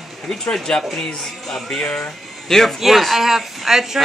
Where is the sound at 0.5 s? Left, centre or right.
Centre.